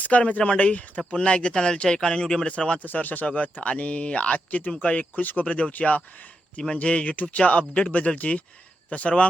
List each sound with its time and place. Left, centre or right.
0.0 s speech: left
1.1 s speech: left
1.5 s speech: left
2.8 s speech: left
3.2 s speech: left
5.2 s speech: left
5.5 s speech: left
7.0 s speech: left
8.9 s speech: left